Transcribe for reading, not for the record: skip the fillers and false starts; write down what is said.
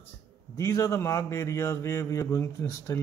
These are the marked areas where we are going to install.